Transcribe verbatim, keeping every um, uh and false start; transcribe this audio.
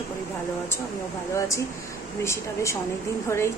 করি ভালো আছো, আমিও ভালো আছি। বৃষ্টিটা বেশ অনেক দিন ধরেই।